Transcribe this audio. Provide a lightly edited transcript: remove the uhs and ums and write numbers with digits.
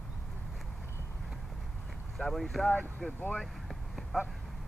Side on your side. Good boy. Up.